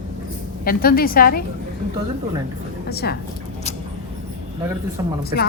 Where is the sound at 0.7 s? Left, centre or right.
Left.